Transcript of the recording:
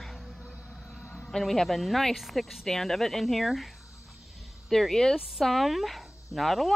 And we have a nice thick stand of it in here. There is some, not a lot.